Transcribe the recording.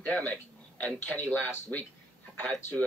Pandemic. And Kenney last week had to